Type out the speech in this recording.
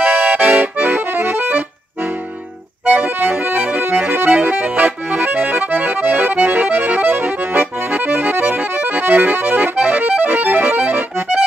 (no speech)